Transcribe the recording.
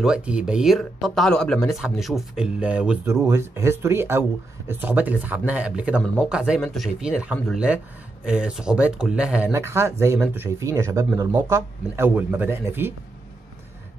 دلوقتي Payeer. طب تعالوا قبل ما نسحب نشوف ال withdraw history أو السحوبات اللي سحبناها قبل كده من الموقع. زي ما أنتم شايفين الحمد لله سحوبات كلها ناجحة زي ما أنتم شايفين يا شباب من الموقع من أول ما بدأنا فيه.